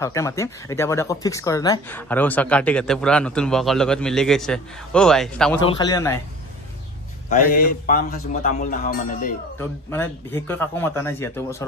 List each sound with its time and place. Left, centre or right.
0.0 s speech: centre
5.6 s speech: centre
7.2 s speech: left
9.6 s speech: centre